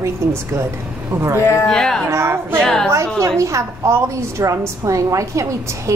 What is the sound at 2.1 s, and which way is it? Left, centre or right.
Speech, right.